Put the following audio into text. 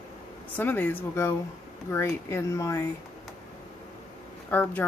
Some of these will go great in my herb jar.